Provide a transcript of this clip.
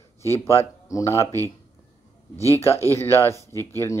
Sifat munafik. Jika ikhlas zikirnya.